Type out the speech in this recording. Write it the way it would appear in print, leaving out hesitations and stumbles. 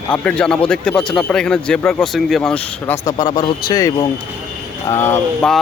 Update জানাবো। দেখতে পাচ্ছেন আপনারা এখানে জেব্রা ক্রসিং দিয়ে মানুষ রাস্তা পারাপার হচ্ছে এবং।